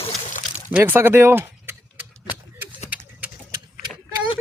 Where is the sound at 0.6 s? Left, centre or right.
Right.